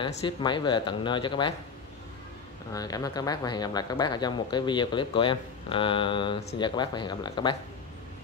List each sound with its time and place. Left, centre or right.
0.0 s speech: centre
2.7 s speech: centre